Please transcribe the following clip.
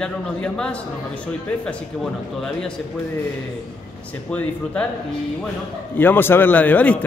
Unos días más, nos avisó YPF, así que bueno, todavía se puede disfrutar y bueno. Y vamos a ver la de Barista.